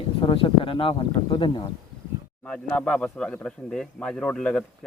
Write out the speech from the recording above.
सर्व शेतकऱ्यांना आवाहन करतो. धन्यवाद. माझे नाव बाबासाहेब अगतराव शिंदे. माझे रोड लगत.